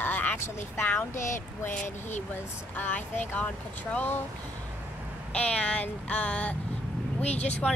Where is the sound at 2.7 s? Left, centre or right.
Left.